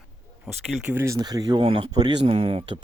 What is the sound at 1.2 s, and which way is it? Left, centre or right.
Speech, right.